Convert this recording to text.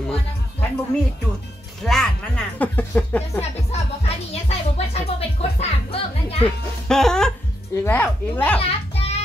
คันบ่มีจุดลาดมันน่ะ จะใส่ไปสอบบ่คะนี่ยังใส่บ่เบิด ฉันบ่เป็นคนสั่งเพิ่มนะจ๊ะ อีกแล้ว อีกแล้ว รับจ้า